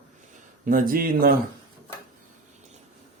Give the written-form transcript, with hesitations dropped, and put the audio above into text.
Надійна.